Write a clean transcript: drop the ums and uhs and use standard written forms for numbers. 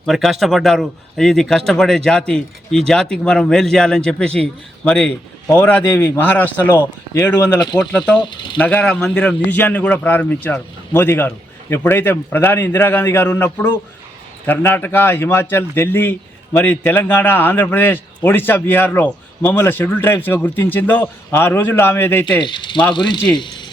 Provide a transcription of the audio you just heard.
మరి కష్టపడ్డారు. ఇది కష్టపడే జాతి, ఈ జాతికి మనం మేలు చేయాలని చెప్పేసి మరి పౌరాదేవి మహారాష్ట్రలో 700 కోట్లతో నగారా మందిరం మ్యూజియాన్ని కూడా ప్రారంభించారు మోదీ గారు. ఎప్పుడైతే ప్రధాని ఇందిరాగాంధీ గారు ఉన్నప్పుడు కర్ణాటక, హిమాచల్, ఢిల్లీ, మరి తెలంగాణ, ఆంధ్రప్రదేశ్, ఒడిశా, బీహార్లో మమ్మల్ని షెడ్యూల్ ట్రైబ్స్గా గుర్తించిందో ఆ రోజుల్లో ఆమె ఏదైతే మా గురించి